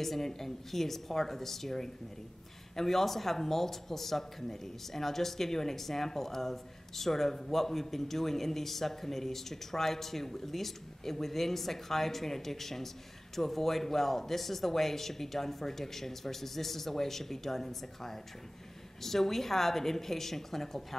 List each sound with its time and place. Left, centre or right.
0.0 s speech: centre